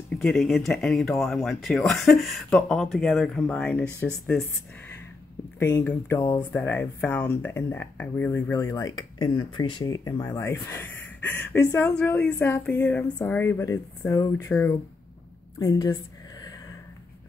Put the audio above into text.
Getting into any doll I want to. But all together combined, it's just this thing of dolls that I've found and that I really, really like and appreciate in my life. It sounds really sappy and I'm sorry, but it's so true. And just